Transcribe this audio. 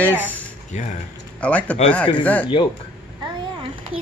Yeah. I like the back. Is that yolk? Oh yeah.